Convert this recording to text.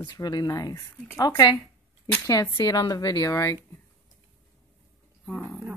It's really nice. Okay. You can't see it on the video, right?